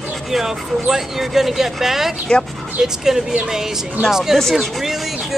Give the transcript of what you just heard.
You know, for what you're going to get back, Yep. It's going to be amazing. it's going to be No, this is a really good.